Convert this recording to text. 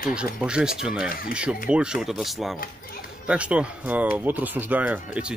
Это уже божественное, еще больше вот эта слава. Так что, вот рассуждая эти